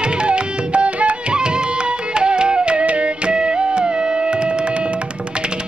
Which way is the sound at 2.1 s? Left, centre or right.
Right.